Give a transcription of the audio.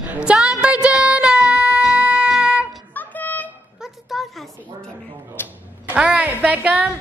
Time for dinner! Okay, but the dog has to eat dinner. All right, Beckham.